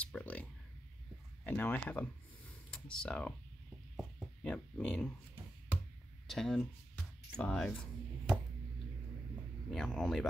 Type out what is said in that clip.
Desperately. And now I have them. So, yep, I mean, 10, 5, you know, only about